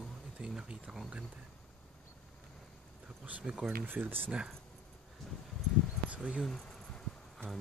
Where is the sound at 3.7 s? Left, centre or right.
Right.